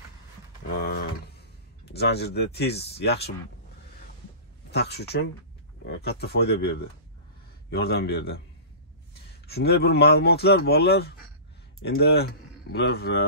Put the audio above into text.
Zanjirni tez yaxshi taqish uchun katta foyda berdi, yordam berdi. Shunday bir ma'lumotlar, bolalar. Endi bular.